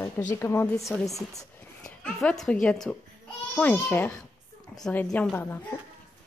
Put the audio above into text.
Que j'ai commandé sur le site votregateau.fr. Vous aurez le lien en barre d'infos.